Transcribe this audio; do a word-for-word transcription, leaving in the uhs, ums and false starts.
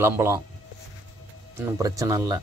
கிளம்பலாம், ஒன்றும் பிரச்சனை இல்லை.